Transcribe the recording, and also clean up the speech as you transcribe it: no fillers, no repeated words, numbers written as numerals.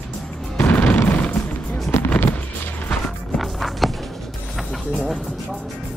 Thank you.